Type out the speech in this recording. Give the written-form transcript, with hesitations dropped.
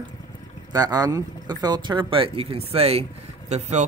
that on the filter, but you can say the filter.